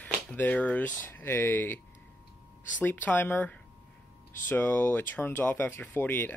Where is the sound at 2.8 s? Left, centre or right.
Left.